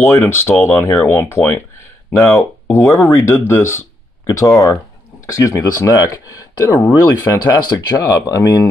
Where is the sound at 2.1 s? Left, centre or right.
Left.